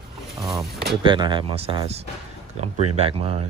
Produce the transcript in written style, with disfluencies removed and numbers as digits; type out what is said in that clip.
It better not have my size, because I'm bringing back mine.